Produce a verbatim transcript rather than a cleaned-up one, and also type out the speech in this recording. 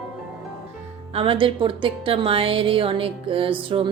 আমাদের প্রত্যেকটা মায়েরই অনেক শ্রম।